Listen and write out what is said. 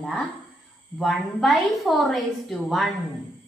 1 by 4 raise to 1.